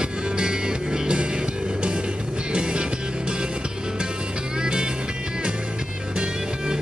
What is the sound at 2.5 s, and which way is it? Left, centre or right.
Music, right.